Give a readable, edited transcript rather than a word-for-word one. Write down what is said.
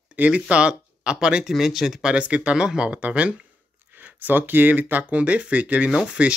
Ele tá, aparentemente, gente, parece que ele tá normal, tá vendo? Só que ele tá com defeito, ele não fecha.